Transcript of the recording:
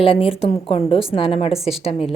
ಎಲ್ಲ ನೀರು ತುಂಬಿಕೊಂಡು ಸ್ನಾನ ಮಾಡೋ ಸಿಸ್ಟಮ್ ಇಲ್ಲ.